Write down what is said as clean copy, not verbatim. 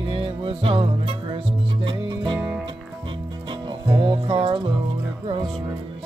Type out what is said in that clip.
It was on a Christmas day. A whole carload of groceries.